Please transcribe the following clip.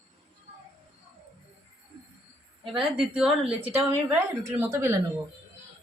এবারে দ্বিতীয় লেচিটাও আমি এবারে রুটির মতো বেলে নেবো।